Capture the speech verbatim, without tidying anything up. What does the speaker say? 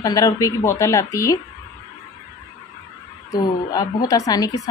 पंद्रह रुपये की बोतल आती है, तो आप बहुत आसानी के साथ।